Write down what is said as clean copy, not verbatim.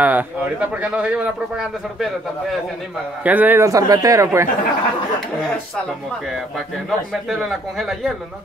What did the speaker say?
Ahorita porque no seguimos la propaganda de sorbete, tal vez se animan. ¿Qué se dice el sorbetero, pues? Como que para que no meterlo en la congela hielo, ¿no?